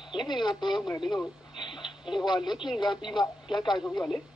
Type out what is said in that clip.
လေ့ကျင့်ခန်းပေးဦးမယ်မင်းတို့ဒီဟိုလေ့ကျင့်ခန်းပြီးမှပြန်ကိုင်ဆိုပြီးတော့လေ။